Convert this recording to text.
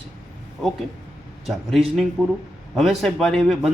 Okay, ચાલો, reasoning પૂરું. હવે સાહેબ, વારી હવે.